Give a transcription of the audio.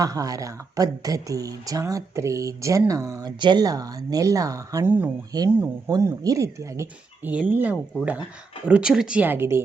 ಆಹಾರ ಪದ್ಧತಿ, ಜಾತ್ರೆ, ಜನ, ಜಲ, ನೆಲ, ಹಣ್ಣು, ಹೆಣ್ಣು, ಹೊನ್ನು ಈ ರೀತಿಯಾಗಿ ಎಲ್ಲವೂ ಕೂಡ ರುಚಿ ರುಚಿಯಾಗಿದೆ.